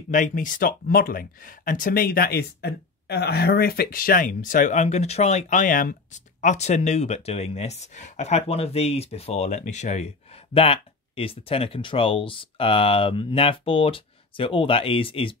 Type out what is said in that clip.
Made me stop modelling. And to me, that is a horrific shame. So I'm going to try. I am utter noob at doing this. I've had one of these before. Let me show you. That is the Tenacontrols nav board. So all that is is